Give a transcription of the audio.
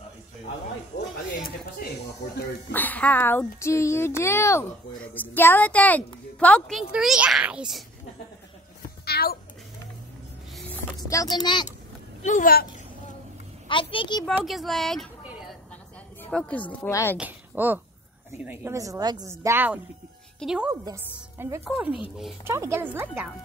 Oh, caliente pa siya. Mga 4:30. How do you do? Skeleton poking through the eyes. Out. Skeleton man, move up. I think he broke his leg. Broke his leg. Oh, one of his legs is down. Can you hold this and record me? I'm trying to get his leg down.